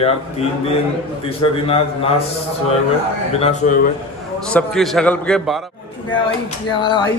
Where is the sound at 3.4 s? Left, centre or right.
Left.